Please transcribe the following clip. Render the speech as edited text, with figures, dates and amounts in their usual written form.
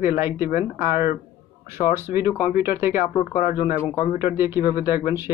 Like দিবেন। আর shorts video computer থেকে upload করার জন্য এবং কম্পিউটার দিয়ে কিভাবে দেখবেন।